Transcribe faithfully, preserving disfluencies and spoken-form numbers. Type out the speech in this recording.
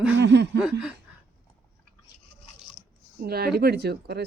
അടി പിടിച്ചു കുറേ.